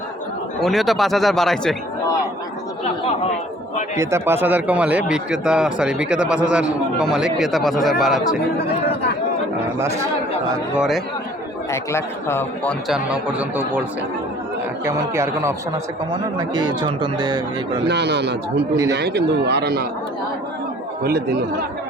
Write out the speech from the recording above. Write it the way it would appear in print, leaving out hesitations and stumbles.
উনিও তো 5,000 বাড়াইছে। ক্রেতা 5,000 কমালে বিক্রেতা, সরি, বিক্রেতা 5,000 কমালে ক্রেতা 5,000 বাড়াচ্ছে। লাস্ট গড়ে 1,55,000 পর্যন্ত বলছে। কেমন কি আর কোনো অপশন আছে কমানোর, নাকি ঝোন টোন দিয়ে এই করে? না না না, ঝুনটুন নাই, কিন্তু আর না হলে দিন।